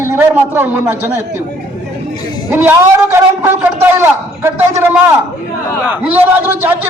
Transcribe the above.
ಇಲ್ಲಿರೋರು ಮಾತ್ರ ಒಂದ್ ಮೂರ್ನಾಲ್ಕು ಜನ ಇರ್ತೀವಿ. ಇಲ್ಲಿ ಯಾರು ಕರೆಂಟ್ ಬಿಲ್ ಕಟ್ತಾ ಇಲ್ಲ. ಕಟ್ತಾ ಇದ್ದೀರಮ್ಮ? ಇಲ್ಲೇನಾದ್ರೂ ಜಾತಿ.